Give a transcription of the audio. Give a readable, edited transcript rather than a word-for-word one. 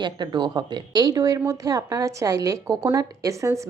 একটা ডো হবে। এই ডোয়ের মধ্যে আপনারা চাইলে কোকোনাট এসেন্স